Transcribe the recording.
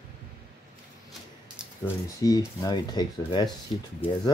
So you see, now you take the rest here together.